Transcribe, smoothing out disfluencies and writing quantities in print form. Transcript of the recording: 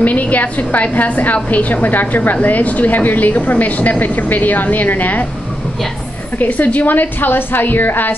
Mini gastric bypass outpatient with Dr. Rutledge. Do we have your legal permission to put your video on the internet? Yes. Okay, so do you want to tell us how your